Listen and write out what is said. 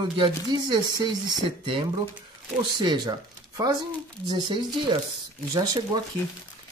No dia 16 de setembro, ou seja, fazem 16 dias e já chegou aqui.